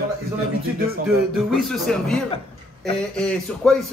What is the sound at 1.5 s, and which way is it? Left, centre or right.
Speech, centre.